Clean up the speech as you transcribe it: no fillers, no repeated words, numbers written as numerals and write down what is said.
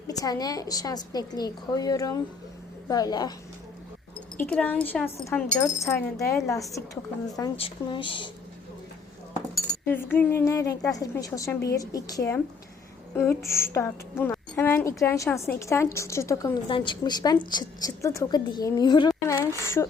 Bir tane şans bilekliği koyuyorum. Böyle. İkra'nın şansı tam 4 tane de lastik tokamızdan çıkmış. Düzgünlüğüne renkler seçmeye çalışacağım. 1, 2, 3, 4. Buna. Hemen İkra'nın şansına 2 tane çıt çıt tokamızdan çıkmış. Ben çıt çıtlı toka diyemiyorum. Hemen şu